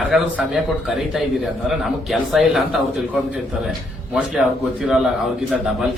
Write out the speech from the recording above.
ಯಾರಿಗಾದ್ರೂ ಸಮಯ ಕೊಟ್ಟು ಕರೀತಾ ಇದೀರಿ ಅಂತಂದ್ರೆ ನಮಗ್ ಕೆಲಸ ಇಲ್ಲ ಅಂತ ಅವ್ರು ತಿಳ್ಕೊಂಡ್ಬಿಟ್ಟಿರ್ತಾರೆ. ಮೋಸ್ಟ್ಲಿ ಅವ್ರಿಗೆ ಗೊತ್ತಿರಲ್ಲ, ಅವ್ರಿಗಿಂತ ಡಬಲ್.